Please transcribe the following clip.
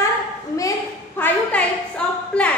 Main five types of plant.